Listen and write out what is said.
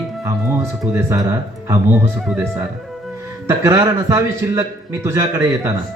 हा मोह सुटू दे सारा, हा मोह सुटू दे सारा. तक्रार नसावी शिल्लक मी तुझ्याकडे येताना.